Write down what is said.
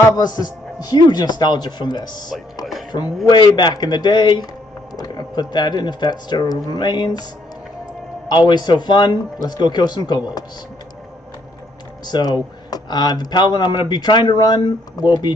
Of us is huge nostalgia from this. From way back in the day. We're going to put that in if that still remains. Always so fun. Let's go kill some kobolds. So, the paladin I'm going to be trying to run will be